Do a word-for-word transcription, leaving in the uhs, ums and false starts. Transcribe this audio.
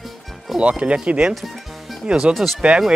Coloca ele aqui dentro e os outros pegam.